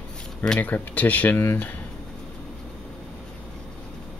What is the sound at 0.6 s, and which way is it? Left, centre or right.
Speech, left.